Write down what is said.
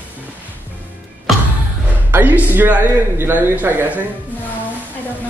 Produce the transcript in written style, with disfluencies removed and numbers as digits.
Are you? You're not even gonna try guessing? No, I don't know.